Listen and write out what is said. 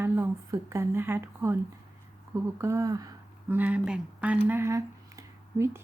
ลองฝึกกันนะคะทุกคน ครูก็ มาแบ่งปันนะคะ วิธี